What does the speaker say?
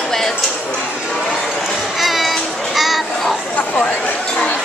With? A fork.